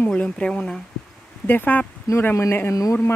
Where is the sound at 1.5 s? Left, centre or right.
Left.